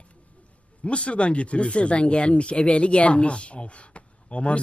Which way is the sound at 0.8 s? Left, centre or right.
Left.